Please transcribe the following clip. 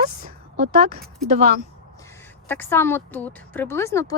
Раз, отак два. Так само тут, приблизно по